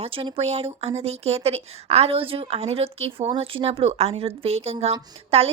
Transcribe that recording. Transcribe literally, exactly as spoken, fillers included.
చనిపోయాడు అన్నది కేతని. ఆ రోజు అనిరుద్ధ్కి ఫోన్ వచ్చినప్పుడు అనిరుద్ వేగంగా తల్లి.